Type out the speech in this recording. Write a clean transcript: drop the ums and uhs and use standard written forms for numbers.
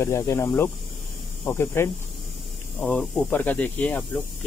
जाके ना हम लोग। ओके फ्रेंड, और ऊपर का देखिए आप लोग।